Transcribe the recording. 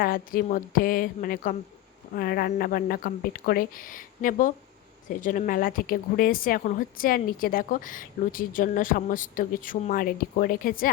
তাড়াতাড়ির মধ্যে মানে রান্না বান্না কমপ্লিট করে নেব। সেই জন্য মেলা থেকে ঘুরে এসে এখন হচ্ছে। আর নিচে দেখো লুচির জন্য সমস্ত কিছু মা রেডি করে রেখেছে।